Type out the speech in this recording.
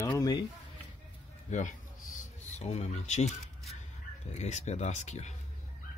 No meio. Viu? Só um momentinho. Pegar esse pedaço aqui, ó.